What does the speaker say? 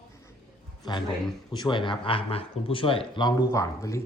แฟนผมผู้ช่วยนะครับ อ่ะ มาคุณผู้ช่วยลองดูก่อน